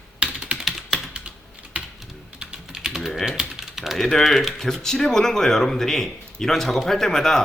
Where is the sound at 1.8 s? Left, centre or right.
Right.